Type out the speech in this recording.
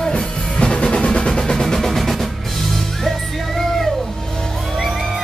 Merci à vous.